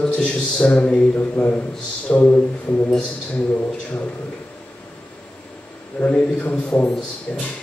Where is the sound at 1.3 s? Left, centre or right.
Left.